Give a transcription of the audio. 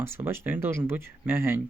Бачите, він должен бути м'ягенький.